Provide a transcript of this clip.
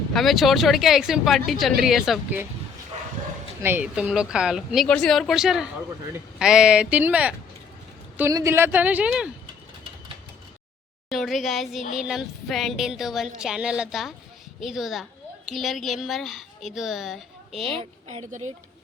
हमें छोड़ छोड़ के ice cream party चल रही है सबके। नहीं, तुम लोग खा लो। नहीं ಕೊಡ್ಸಿದ ಅವ್ರು ಕೊಡ್ಸ್ಯಾರ. ಏ ತಿನ್ಮೆ तूने दिला था ना ना। ನೋಡ್ರಿ ಗಾಯ್ಸ್, ಇಲ್ಲಿ ನಮ್ಮ ಫ್ರೆಂಡಿಂದು ಒಂದು ಚಾನಲ್ ಅದ. ಇದು ಅದ ಕಿಲ್ಲರ್ ಗೇಮರ್ ಇದು ಎ @.